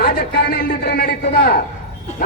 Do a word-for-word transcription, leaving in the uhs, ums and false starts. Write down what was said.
ರಾಜಕಾರಣ ಇಲ್ದಿದ್ರೆ ನಡೀತದ?